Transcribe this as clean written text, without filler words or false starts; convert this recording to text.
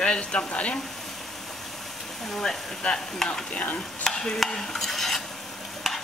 I just dump that in and let that melt down too.